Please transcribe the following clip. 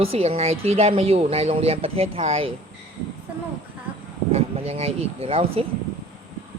รู้สึกยังไงที่ได้มาอยู่ในโรงเรียนประเทศไทย สนุกครับ อ่ะมันยังไงอีกเดี๋ยวเล่าสิ